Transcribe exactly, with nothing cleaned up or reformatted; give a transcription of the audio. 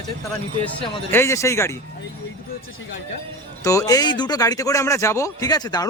তারা নিতে এসেছে আমাদের। এই যে সেই গাড়ি। এই এই দুটো হচ্ছে সেই গাড়িটা। তো এই দুটো গাড়িতে করে আমরা যাব, ঠিক আছে? দারুণ।